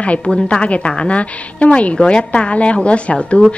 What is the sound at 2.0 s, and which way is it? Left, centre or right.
Speech, left.